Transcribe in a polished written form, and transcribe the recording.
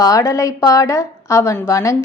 பாடலைப் பாட அவன் வணங்கி.